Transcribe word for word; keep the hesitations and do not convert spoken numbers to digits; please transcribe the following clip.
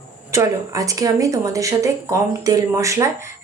চলো আজকে আমি তোমাদের সাথে কম তেল মশলায়।